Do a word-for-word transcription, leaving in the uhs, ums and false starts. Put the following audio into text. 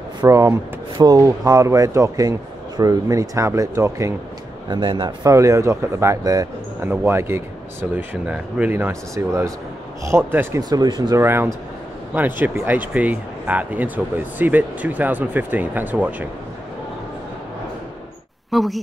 From full hardware docking through mini tablet docking, and then that folio dock at the back there, and the WiGig solution there. Really nice to see all those hot desking solutions around. My name's Chippy, H P at the Intel booth, CeBIT two thousand fifteen. Thanks for watching.